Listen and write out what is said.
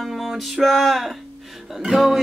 More try. I know.